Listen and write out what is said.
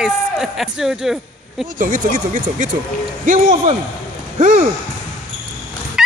Juju. Get to him, get to him, get to him, get to him, get to him. Get one for me. Huh.